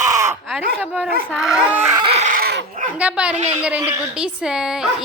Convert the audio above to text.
அறுக்க போகிறோம் சாவாலை. இங்கே பாருங்க, இங்கே ரெண்டு குட்டீஸு.